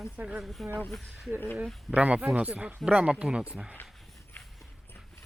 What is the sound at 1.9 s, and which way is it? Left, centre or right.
Speech, right.